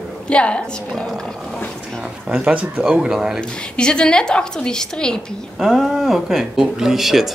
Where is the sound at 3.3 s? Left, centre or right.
Centre.